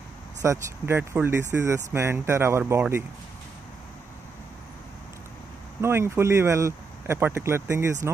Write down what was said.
Such dreadful diseases may enter our body. Knowing fully well a particular thing is